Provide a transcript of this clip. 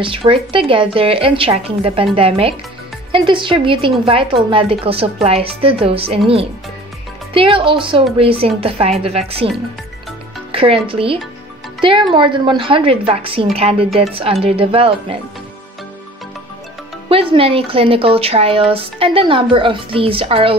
Work together in tracking the pandemic and distributing vital medical supplies to those in need. They are also racing to find a vaccine. Currently, there are more than 100 vaccine candidates under development, with many clinical trials, and a number of these are